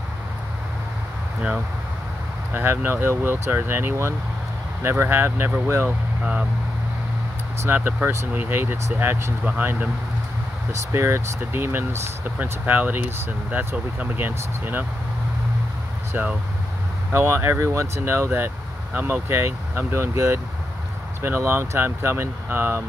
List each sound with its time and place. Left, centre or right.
2.5 s speech: right
7.6 s speech: right
10.9 s speech: right
16.1 s speech: right